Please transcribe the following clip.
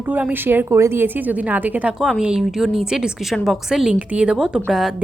Tour আমি share করে দিয়েছি, যদি না দেখে থাকো আমি এই ভিডিওর নিচে ডিসক্রিপশন বক্সে লিঙ্ক দিয়ে দেবো, তোমরা।